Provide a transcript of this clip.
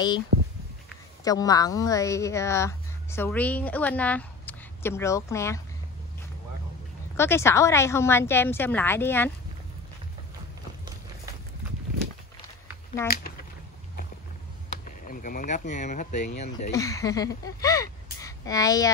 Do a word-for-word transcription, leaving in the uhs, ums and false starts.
Trồng mận rồi uh, sầu riêng ở bên uh, chùm ruột nè. Có cái sổ ở đây không anh, cho em xem lại đi anh. Này. Em cần bán gấp nha, em hết tiền nha anh chị. Đây.